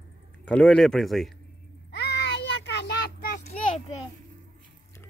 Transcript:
Kaloj leprin, thej. A, ja ka letë tash lepi.